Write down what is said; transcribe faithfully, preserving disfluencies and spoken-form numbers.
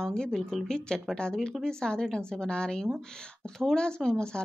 बिल्कुल भी चटपटा, तो बिल्कुल भी सादे ढंग से बना रही हूँ। थोड़ा सा मैं मसाला।